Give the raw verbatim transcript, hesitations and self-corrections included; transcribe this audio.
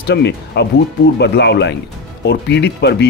में अभूतपूर्व बदलाव लाएंगे और पीड़ित पर भी।